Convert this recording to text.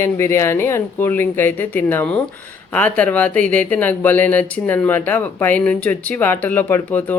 Biryani and cool drink అయితే తిన్నాము. ఆ తర్వాత ఇదైతే నాకు భలే నచ్చిందనమాట. పైనుంచి వచ్చి వాటర్లో పడిపోతూ.